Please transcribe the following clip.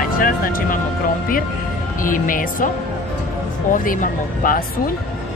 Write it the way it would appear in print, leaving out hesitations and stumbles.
Znači imamo krompir i meso. Ovdje imamo pasulj.